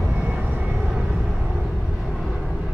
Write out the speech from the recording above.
(no speech)